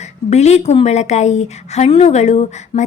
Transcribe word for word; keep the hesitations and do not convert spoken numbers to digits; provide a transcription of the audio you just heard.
ಬಿಳಿ ಕುಂಬಳಕಾಯಿ, ಹಣ್ಣುಗಳು.